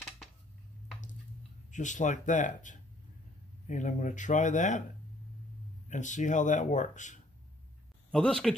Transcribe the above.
Just like that. And I'm going to try that and see how that works. Now this